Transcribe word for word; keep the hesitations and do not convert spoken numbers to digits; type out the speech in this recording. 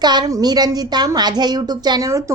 नमस्कार, मी रंजिता, माझ्या यूट्यूब चॅनलवर.